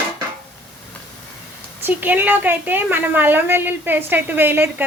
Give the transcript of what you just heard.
చికెన్లోకి అయితే మనం అల్లం వెల్లుల్లి పేస్ట్ అయితే వేయలేదు కదా.